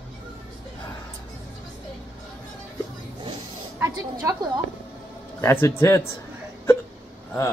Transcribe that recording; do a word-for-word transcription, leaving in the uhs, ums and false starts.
I took the chocolate off. That's intense. Uh.